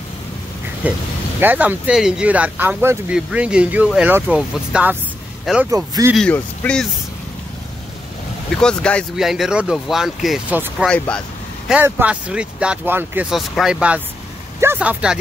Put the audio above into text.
Guys, I'm telling you that I'm going to be bringing you a lot of stuffs, a lot of videos, please. Because guys, we are in the road of 1K subscribers. Help us reach that 1K subscribers just after.